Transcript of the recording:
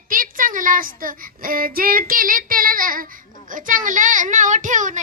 तेच चांगलं असतं. जे केले त्याला चांगलं नाव ठेवू नये.